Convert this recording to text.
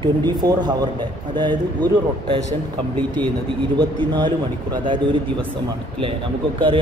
24 hour day, അതായത് ഒരു rotation complete ചെയ്യുന്നത് 24 മണിക്കൂർ, അതായത് ഒരു ദിവസമാണ് അല്ലേ. നമുക്കൊക്കെ അറിയാം.